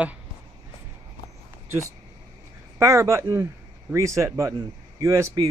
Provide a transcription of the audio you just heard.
Just power button, reset button, USB.